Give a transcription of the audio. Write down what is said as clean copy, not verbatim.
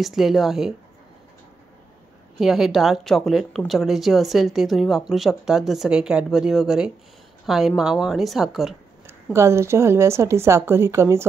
किसलेलं आहे. हे आहे डार्क चॉकलेट. तुमच्याकडे जे असेल ते तुम्ही वापरू शकता, जसं काही कॅडबरी वगैरे. हा आहे मावा आणि साखर. गाजराच्या हलव्यासाठी साखर ही कमीच.